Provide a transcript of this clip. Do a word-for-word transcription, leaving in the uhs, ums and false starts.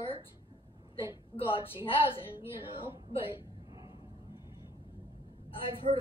Thank God she hasn't, you know, but I've heard.